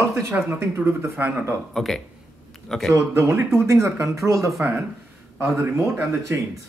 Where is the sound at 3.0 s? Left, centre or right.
Right.